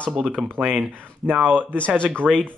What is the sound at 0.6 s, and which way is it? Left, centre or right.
Speech, right.